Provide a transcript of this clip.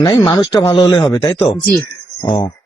নাই, মানুষটা ভালো হলে হবে, তাই তো? জি। ও।